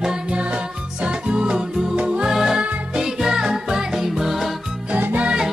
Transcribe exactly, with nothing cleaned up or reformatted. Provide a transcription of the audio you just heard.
Satu, dua, tiga, empat, lima. Kenal.